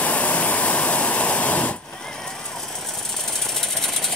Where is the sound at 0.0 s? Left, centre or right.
Left.